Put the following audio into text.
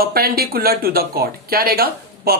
Perpendicular to the chord. क्या रहेगा?